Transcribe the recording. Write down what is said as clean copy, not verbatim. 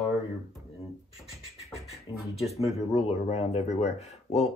And you just move your ruler around everywhere. Well,